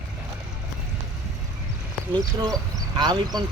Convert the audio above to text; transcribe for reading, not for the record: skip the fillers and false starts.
મિત્રો, આવી પણ.